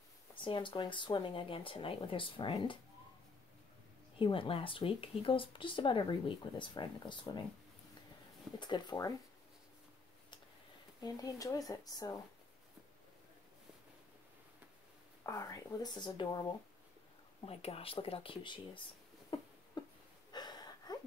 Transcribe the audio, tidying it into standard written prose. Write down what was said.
Sam's going swimming again tonight with his friend. He went last week. He goes just about every week with his friend to go swimming. It's good for him. And he enjoys it, so. All right, well, this is adorable. Oh my gosh, look at how cute she is. Hi,